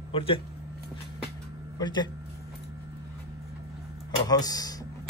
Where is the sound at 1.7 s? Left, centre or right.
Centre.